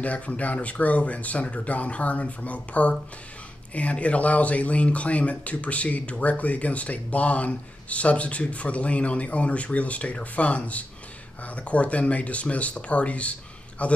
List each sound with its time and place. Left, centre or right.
0.0 s speech: left